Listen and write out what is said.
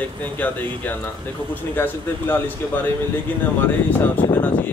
देखते हैं क्या देगी क्या ना। देखो कुछ नहीं कह सकते फिलहाल इसके बारे में, लेकिन हमारे हिसाब से देना चाहिए।